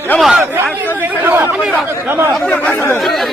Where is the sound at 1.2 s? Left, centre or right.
Right.